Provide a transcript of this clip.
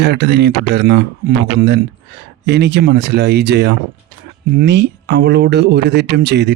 കേട്ടതിനെ തുടർന്ന് മുകുന്ദൻ, എനിക്ക് മനസ്സിലായി ജയ, നീ അവളോട് ഒരു തെറ്റും.